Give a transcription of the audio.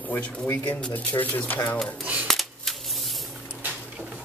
Which weakened the church's power.